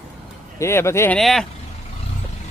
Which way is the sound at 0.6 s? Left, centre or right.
Centre.